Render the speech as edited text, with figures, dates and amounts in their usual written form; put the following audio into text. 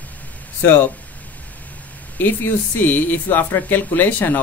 So if you see, if you after calculation